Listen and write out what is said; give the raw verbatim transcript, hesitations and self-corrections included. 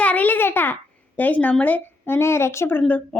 അറിയില്ല ചേട്ടാ. ഗൈസ്, നമ്മൾ അങ്ങനെ രക്ഷപ്പെടുന്നുണ്ട്.